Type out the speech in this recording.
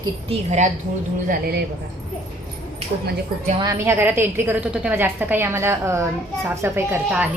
किती घरात धूळ धूळ झालेलं आहे बघा, खूप म्हणजे खूप. जेव्हा आम्ही ह्या घरात एंट्री करत होतो तेव्हा जास्त काही आम्हाला साफसफाई करता आली.